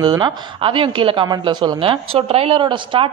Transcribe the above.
இருந்ததுன்னா அதையும் கீழே கமெண்ட்ல சொல்லுங்க. So ட்ரைலரோட start.